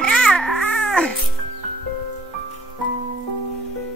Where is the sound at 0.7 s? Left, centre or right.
Centre.